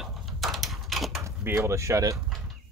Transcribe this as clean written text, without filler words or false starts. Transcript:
Be able to shut it.